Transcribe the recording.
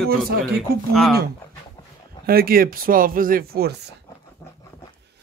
Força aqui com o punho. Aqui, pessoal, fazer força.